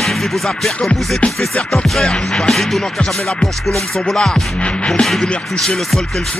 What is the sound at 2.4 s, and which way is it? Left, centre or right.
Music, centre.